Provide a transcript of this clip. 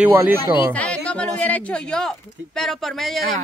Igualito. ¿Sabe cómo lo hubiera hecho yo? Pero por medio de